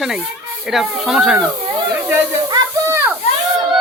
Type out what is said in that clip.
নাই, এটা সমস্যা হয় না।